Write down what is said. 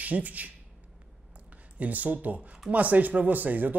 Shift, ele soltou. Um macete para vocês, eu tô